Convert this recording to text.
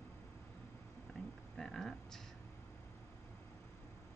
Like that.